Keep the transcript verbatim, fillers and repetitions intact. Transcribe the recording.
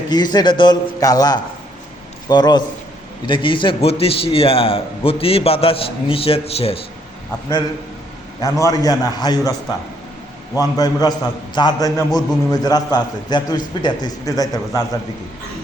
কি হয়েছে? এটা দল কালা করস, এটা কি হয়েছে? গতি গতি বাধা নিষেধ শেষ। আপনার এনোয়ার ইয়া না, হাইও রাস্তা, ওয়ান বাই রাস্তা, যার যার না মরুভূমির মধ্যে রাস্তা আছে, যত স্পিড এত স্পিডে যাইতে হবে যার যার দিকে।